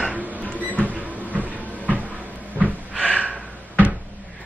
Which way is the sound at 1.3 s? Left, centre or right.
Right.